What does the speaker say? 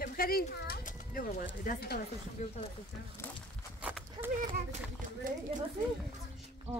بخری؟ بیا برو بالا. دست تا دست بیا تا دست.